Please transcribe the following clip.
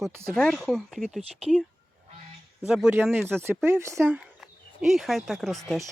От зверху квіточки, за бур'яни зацепився, і хай так росте.